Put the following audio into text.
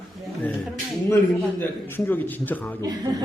네. 정말 힘든 자리. 충격이 진짜 강하게 오기 때문에.